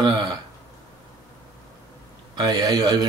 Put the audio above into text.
Ahí.